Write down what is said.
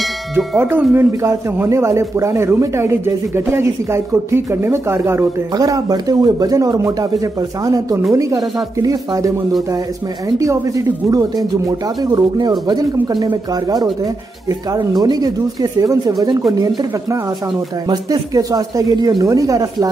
जो auto immune विकार से होने वाले पुराने रूमेटाइड जैसी गठिया की शिकायत को ठीक करने में कारगर होते हैं। अगर आप बढ़ते हुए वजन और मोटापे से परेशान हैं तो नोनी का रस आपके लिए फायदेमंद होता है। इसमें एंटी ओबेसिटी गुण होते हैं जो मोटापे को रोकने और वजन कम करने में कारगर होते हैं। इस कारण नोनी के जूस के सेवन से वजन को नियंत्रित रखना आसान होता है। मस्तिष्क के स्वास्थ्य के लिए नोनी का रस।